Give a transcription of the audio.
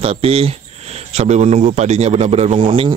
Tapi sambil menunggu padinya benar-benar menguning,